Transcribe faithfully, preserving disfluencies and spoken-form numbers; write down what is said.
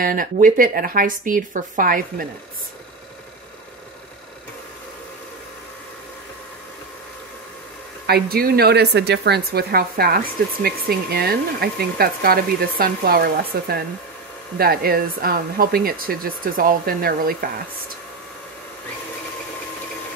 whip it at high speed for five minutes. I do notice a difference with how fast it's mixing in. I think that's gotta be the sunflower lecithin that is, um, helping it to just dissolve in there really fast.